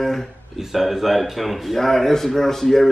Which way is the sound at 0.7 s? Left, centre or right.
Centre.